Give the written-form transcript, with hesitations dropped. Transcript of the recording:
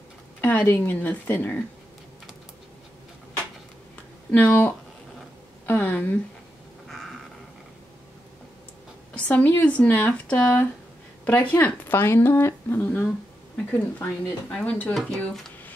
Adding in the thinner. Now, some use naphtha, but I can't find that. I don't know. I couldn't find it. I went to a few.